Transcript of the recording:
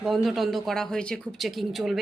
বন্ধ টন্ধ করা হয়েছে, খুব চেকিং চলবে।